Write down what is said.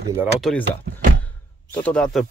Dealer autorizat. Totodată,